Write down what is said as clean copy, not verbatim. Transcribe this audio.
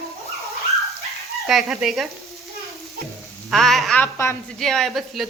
काय खाते का? आप आमचं जेवाय बसलं.